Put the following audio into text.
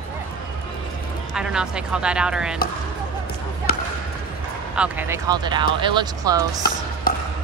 I don't know if they called that out or in. Okay, they called it out. It looked close.